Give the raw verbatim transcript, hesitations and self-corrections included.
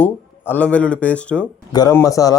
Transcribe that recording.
అల్లం వెల్లుల్లి పేస్ట్, గరం మసాలా.